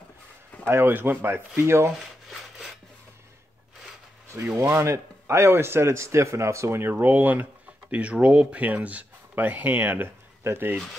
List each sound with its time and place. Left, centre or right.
0.7 s speech: right
4.7 s speech: right